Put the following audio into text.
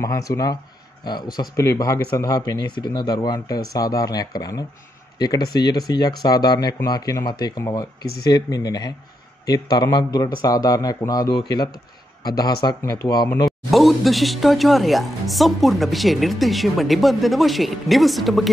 මහන්සි වුණා උසස් පෙළ විභාගය සඳහා පෙනී සිටින දරුවන්ට සාධාරණයක් කරන්න. ඒකට 100ට 100ක් සාධාරණයක් වුණා කියන මතයක මම කිසිසේත්ම ඉන්නේ නැහැ. ඒ තරමක් දුරට සාධාරණයක් වුණාදෝ කියලත් අදහසක් නැතුවාම නොවේ. බෞද්ධ ශිෂ්ටාචාරය සම්පූර්ණ විෂය නිර්දේශයම නිබන්ධන වශයෙන් නිවසටම.